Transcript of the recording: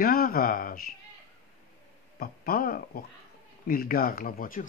Garage. Papa, il gare la voiture.